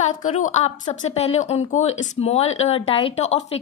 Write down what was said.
बात करूँ, आप सबसे पहले उनको स्मॉल डाइट और।